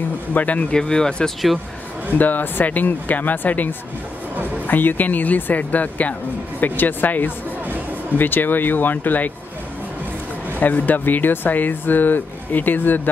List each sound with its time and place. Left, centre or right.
0.3 s speech: left
0.7 s speech: centre
2.1 s speech: left
7.6 s music: right
8.2 s speech: left
10.6 s speech: left